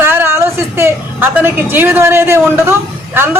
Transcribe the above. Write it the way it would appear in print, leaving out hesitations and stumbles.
ఆలోచిస్తే అతనికి జీవితం అనేది ఉండదు. అందరూ.